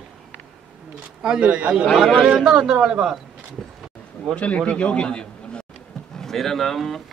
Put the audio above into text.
आइए, बाहर वाले अंदर, अंदर वाले बाहर। चलिए ठीक है, ओके। मेरा नाम।